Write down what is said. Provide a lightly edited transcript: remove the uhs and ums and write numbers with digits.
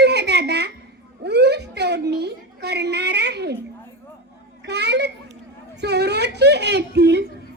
दादा ऊस तोडणी करणार आहेत. काल चोरोची येथील.